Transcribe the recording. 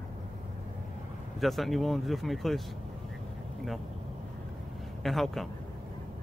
Is that something you're willing to do for me, please? No. And how come?